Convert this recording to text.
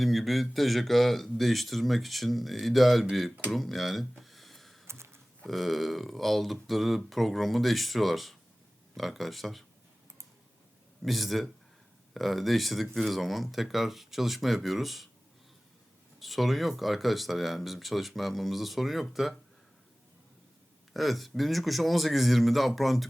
Gibi TJK değiştirmek için ideal bir kurum yani. Aldıkları programı değiştiriyorlar arkadaşlar. Biz de değiştirdikleri zaman tekrar çalışma yapıyoruz. Sorun yok arkadaşlar, yani bizim çalışma yapmamızda sorun yok da. Evet, birinci koşu 18.20'de Apranti.